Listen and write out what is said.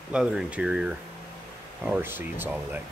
Leather interior, power seats, all of that.